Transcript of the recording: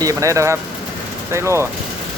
ดีปานใดดอกครับไซโล